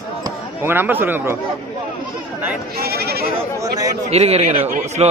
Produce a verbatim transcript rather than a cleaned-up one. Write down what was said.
உங்கள் நம்பர் சொல்லுங்கள் ப்ரோ. இருங்க இருங்க, ஸ்லோ.